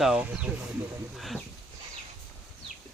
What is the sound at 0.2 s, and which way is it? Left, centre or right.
Speech, centre.